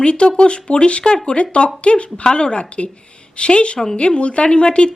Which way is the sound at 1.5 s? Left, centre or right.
Left.